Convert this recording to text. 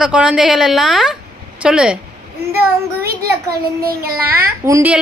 குழந்தைகள் எல்லாம் சொல்லு. இந்த உங்க வீட்டுல குழந்தைங்களாம் உண்டியல்.